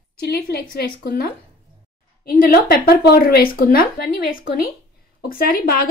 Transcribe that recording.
Chilli flakes వేసుకుందాం. ఇందులో pepper powder వేసుకుందాం. ఇవన్నీ వేసుకొని ఒకసారి బాగా